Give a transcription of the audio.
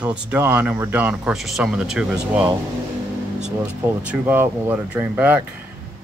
Until it's done, and we're done. Of course, there's some in the tube as well. So let us pull the tube out. We'll let it drain back.